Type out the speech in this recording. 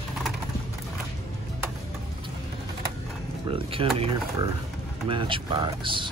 Really kind of here for Matchbox.